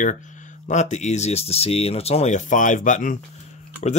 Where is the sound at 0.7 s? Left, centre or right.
Left.